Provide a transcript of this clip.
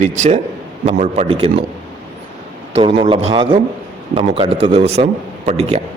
നമ്മൾ പഠിക്കുന്നു. തുടർന്നുള്ള ഭാഗം നമുക്കടുത്ത ദിവസം പഠിക്കാം.